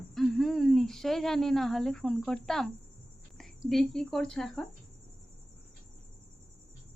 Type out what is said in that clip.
হুম, নিশ্চয়ই জানি, না হলে ফোন করতাম। দিয়ে কী করছো এখন?